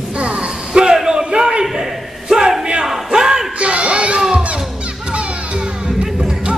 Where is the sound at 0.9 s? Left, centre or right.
Centre.